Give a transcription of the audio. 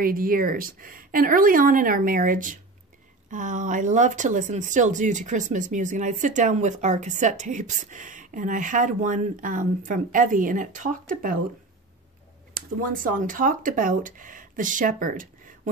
Years. And early on in our marriage, I love to listen, still do, to Christmas music. And I'd sit down with our cassette tapes, and I had one from Evie, and it talked about, the one song talked about the shepherd.